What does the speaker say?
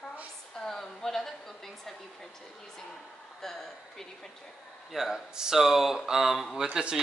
Props. What other cool things have you printed using the 3D printer? Yeah, so with the 3D